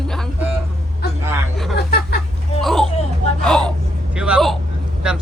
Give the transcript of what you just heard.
เอออึ่งอ่าง ถือว่า น้ำ